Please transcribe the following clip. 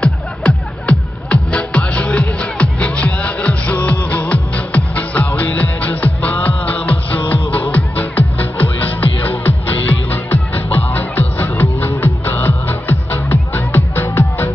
Pažiūrėk, kaip čia gražu, saulė leidžias pamažu, o iš pievų kyla baltas rūkas.